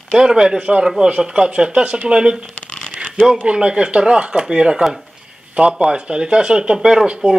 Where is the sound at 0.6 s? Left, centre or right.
Right.